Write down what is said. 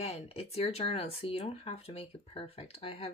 Again, it's your journal, so you don't have to make it perfect. I have